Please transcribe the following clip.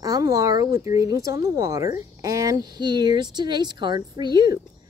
I'm Laura with Readings on the Water, and here's today's card for you.